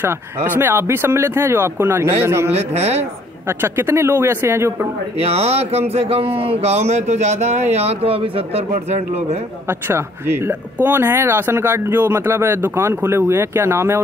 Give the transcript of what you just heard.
अच्छा, इसमें आप भी सम्मिलित हैं जो आपको अनाज नहीं सम्मिलित हैं। अच्छा, कितने लोग ऐसे हैं जो यहाँ कम से कम गांव में तो ज्यादा है, यहाँ तो अभी 70% लोग हैं। अच्छा जी। कौन है राशन कार्ड जो मतलब दुकान खुले हुए हैं, क्या नाम है?